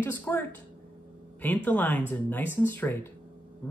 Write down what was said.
A squirt. Paint the lines in nice and straight.